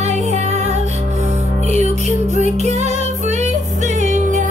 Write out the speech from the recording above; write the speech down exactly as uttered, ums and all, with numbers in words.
I have. You can break everything.